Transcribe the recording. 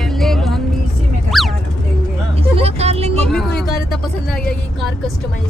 ले लो, हम इसी में का कार लेंगे। इसमें कार लेंगे। मम्मी को ये कार इतना पसंद आ गया, ये कार कस्टमाइज।